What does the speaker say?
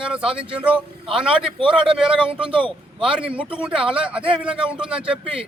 సాధించిండ్రో ఆనాటి పోరాటం ఎలాగా ఉంటుందో వారిని ముట్టుకుంటే అదే విధంగా ఉంటుందని చెప్పి.